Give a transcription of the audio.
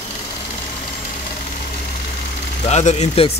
The other intakes.